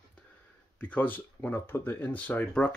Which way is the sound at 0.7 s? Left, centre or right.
Centre.